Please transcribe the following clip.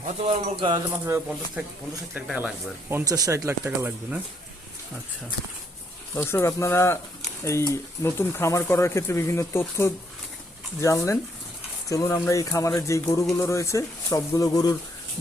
হয়তো আমার 50 থেকে 50-60 লাখ টাকা লাগবে আর কি। 50-60 লাখ টাকা লাগবে না? আচ্ছা দর্শক, আপনারা এই নতুন খামার করার ক্ষেত্রে বিভিন্ন তথ্য জানলেন। চলুন আমরা এই খামারের যে গরুগুলো রয়েছে সবগুলো গরুর।